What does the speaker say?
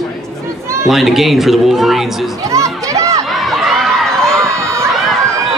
Line to gain for the Wolverines is Get up! Get up!